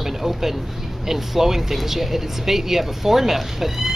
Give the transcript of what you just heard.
An open and flowing thing. You have a format, but